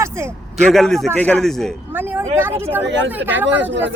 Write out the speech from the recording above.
কে গালি দিছে? কে গালি দিছে? মানে ওই গাড়ির ভিতরে কতই কালো কালো।